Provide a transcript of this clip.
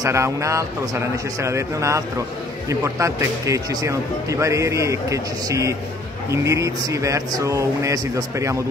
Sarà un altro, sarà necessario averne un altro. L'importante è che ci siano tutti i pareri e che ci si indirizzi verso un esito, speriamo.